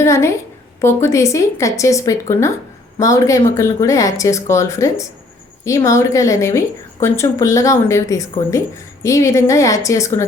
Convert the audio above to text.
ముందుగానే పొక్కు తీసి కట్ చేసి పెట్టుకున్న మామిడికాయ ముక్కలను కూడా యాడ్ చేసుకోవాలి ఫ్రెండ్స్. ఈ మామిడికాయలు అనేవి కొంచెం పుల్లగా ఉండేవి తీసుకోండి. ఈ విధంగా యాడ్ చేసుకున్న.